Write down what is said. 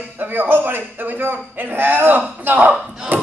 They'll be your whole body, they'll be thrown in hell. No, no.